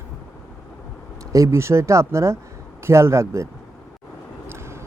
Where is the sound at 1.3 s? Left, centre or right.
Right.